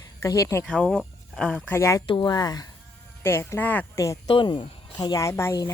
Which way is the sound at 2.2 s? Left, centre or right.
Left.